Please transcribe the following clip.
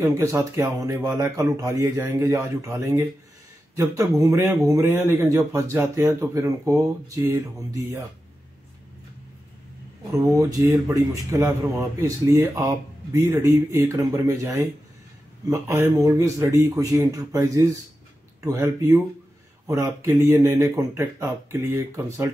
उनके साथ क्या होने वाला है। कल उठा लिए जाएंगे या आज उठा लेंगे। जब तक घूम रहे हैं घूम रहे हैं, लेकिन जब फंस जाते हैं तो फिर उनको जेल होंदी है और वो जेल बड़ी मुश्किल है फिर वहां पे। इसलिए आप भी रेडी एक नंबर में जाएं। I am always ready Khushi Enterprises to help you, और आपके लिए नए नए कॉन्ट्रैक्ट, आपके लिए कंसल्ट।